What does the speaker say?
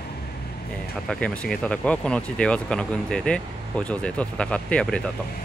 畠山重忠公はこの地でわずかの軍勢で北条勢と戦って敗れたと。